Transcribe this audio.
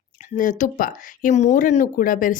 ತುಪ್ಪ, ಈ ಮೂರನ್ನು ಕೂಡ ಬೆರೆಸಿ.